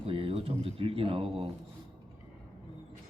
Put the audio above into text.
예, 이거 좀 더 길게 나오고.